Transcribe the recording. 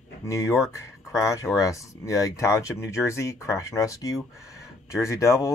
New York Crash, or Township, New Jersey, Crash and Rescue, Jersey Devil.